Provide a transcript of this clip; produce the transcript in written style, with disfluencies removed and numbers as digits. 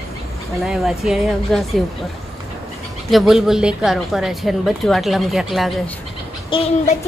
અને આવ્યા છીએ અહીંયા અગાસી ઉપર. જો બુલબુલ દેકારો કરે છે અને બચ્ચું આટલામાં ક્યાંક લાગે છે.